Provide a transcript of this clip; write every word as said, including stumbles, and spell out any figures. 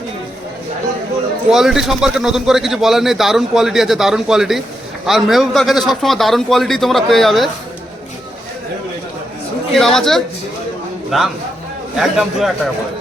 Quality সম্পর্কে নতুন করে কিছু বলার নেই, দারুণ কোয়ালিটি আছে, দারুণ কোয়ালিটি। আর মেহবুবদার কাছে সবসময় দারুণ কোয়ালিটি তোমরা পেয়ে যাবে। কি দাম আছে? দাম একদম দু হাজার টাকা পড়বে।